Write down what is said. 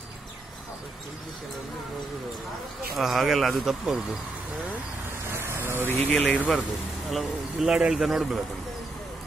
ಹಾಗೆಲ್ಲ ಅದು ತಪ್ಪು ಅವ್ರದ್ದು. ಅವರು ಹೀಗೆಲ್ಲ ಇರಬಾರ್ದು ಅಲ್ಲ, ಜಿಲ್ಲಾಡಳಿತ ನೋಡಬೇಕು.